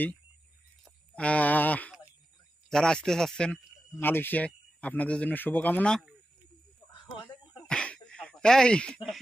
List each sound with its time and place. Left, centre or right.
1.1 s speech: left
2.7 s speech: centre
4.0 s speech: left
7.6 s a sound: centre